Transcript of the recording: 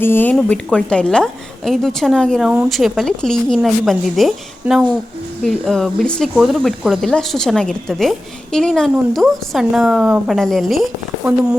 ಏನು ಬಿಟ್ಕೊಳ್ತಾ ಇಲ್ಲ. ಇದು ಚೆನ್ನಾಗಿ ರೌಂಡ್ ಶೇಪಲ್ಲಿ ಕ್ಲೀನಾಗಿ ಬಂದಿದೆ. ನಾವು ಬಿಡಿಸ್ಲಿಕ್ಕೆ ಹೋದರೂ ಬಿಟ್ಕೊಳ್ಳೋದಿಲ್ಲ, ಅಷ್ಟು ಚೆನ್ನಾಗಿರ್ತದೆ. ಇಲ್ಲಿ ನಾನೊಂದು ಸಣ್ಣ ಬಾಣಲೆಯಲ್ಲಿ ಒಂದು.